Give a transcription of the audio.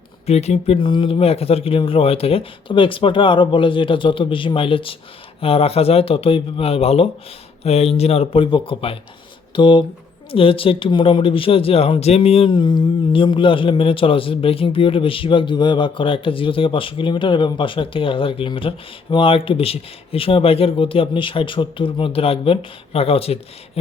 Breaking period ন্যূনতম 1000 kilometre হয়ে থাকে। তবে এক্সপার্টরা আরও বলে যে এটা যত বেশি মাইলেজ রাখা যায় ততই ভালো, ইঞ্জিন আরও পরিপক্ক পায়। তো এ হচ্ছে একটু মোটামুটি বিষয় যে এখন যে নিয়মগুলো আসলে মেনে চলা উচিত। ব্রেকিং পিরিয়ডে বেশিরভাগ দুভাবে ভাগ করা, একটা 0 থেকে 500 কিলোমিটার এবং 501 থেকে 1000 কিলোমিটার এবং আর একটু বেশি। এই সময় বাইকের গতি আপনি 60-70 মধ্যে রাখা উচিত।